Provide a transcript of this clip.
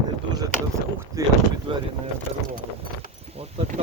Не дуже це все. Ух ти, аж і двері не одорвало. От така.